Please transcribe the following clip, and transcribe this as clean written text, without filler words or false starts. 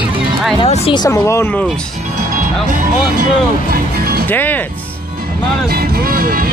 All right, now let's see some Malone moves. What move? Dance. I'm not as smooth as